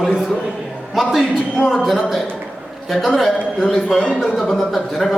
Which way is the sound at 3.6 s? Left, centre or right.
Centre.